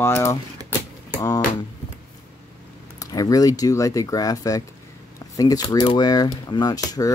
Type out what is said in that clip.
While. I really do like the graphic. I think it's RealWear. I'm not sure.